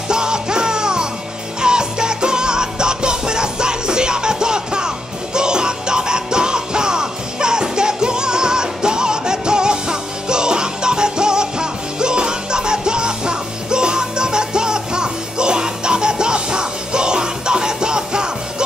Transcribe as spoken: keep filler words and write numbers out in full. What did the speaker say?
Toca, es que cuando tu presencia me toca, cuando me toca, es que cuando me toca, cuando me toca, cuando me toca, cuando me toca, cuando me toca, cuando me toca.